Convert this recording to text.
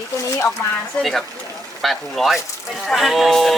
ตัวนี้ออกมาซึ่ง นี่ครับ8ถุง100โอ้